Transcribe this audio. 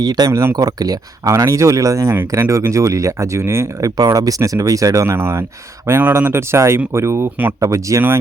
ഈ ടൈമിൽ നമുക്ക് ഉറക്കില്ല. അവനാണെങ്കിൽ ജോലിയുള്ളത്, ഞങ്ങൾക്ക് രണ്ടുപേർക്കും ജോലിയില്ല. അജുവിന് ഇപ്പോൾ അവിടെ ബിസിനസ്സിന്റെ പൈസ ആയിട്ട് വന്നതാണ് അവൻ. അപ്പോൾ ഞങ്ങളവിടെ വന്നിട്ട് ഒരു ചായയും ഒരു മുട്ട ബജ്ജിയാണ്.